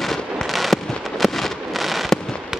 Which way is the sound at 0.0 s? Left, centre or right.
Centre.